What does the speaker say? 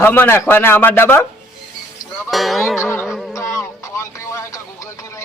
હમણાં નાખવાના આમાં ડબ્બા. ફોન પે હોય કે ગૂગલ પે.